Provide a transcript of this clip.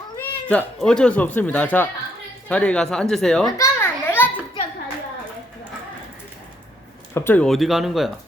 자, 어쩔 수 없습니다. 자, 자리에 가서 앉으세요. 잠깐만, 내가 직접 가져와야겠어. 갑자기 어디 가는 거야?